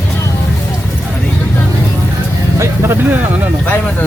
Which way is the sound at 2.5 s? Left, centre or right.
Right.